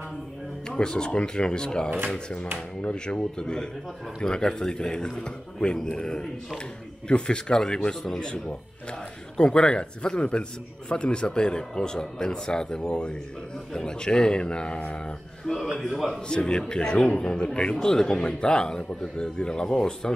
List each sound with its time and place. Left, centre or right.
0.7 s a man's voice: centre
9.4 s a man's voice: centre
15.4 s a man's voice: centre
16.1 s speech: centre